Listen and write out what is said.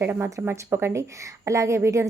చేయడం మాత్రం మర్చిపోకండి. అలాగే వీడియోని.